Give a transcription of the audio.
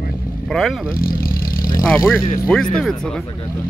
Правильно, да? А, вы выставиться, да?